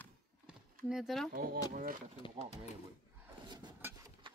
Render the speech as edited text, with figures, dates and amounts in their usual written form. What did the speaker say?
ندارم. آقا.